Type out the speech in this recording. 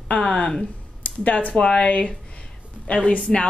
That's why, at least now